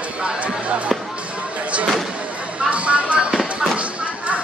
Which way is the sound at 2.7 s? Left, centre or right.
Right.